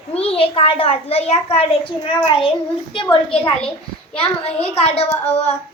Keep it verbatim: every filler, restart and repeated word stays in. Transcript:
मी हे कार्ड वाचलं. या कार्डाचे नाव आहे नृत्य बोलके झाले. या हे कार्ड.